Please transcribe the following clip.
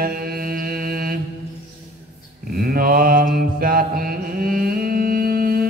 ននាំសត្វ។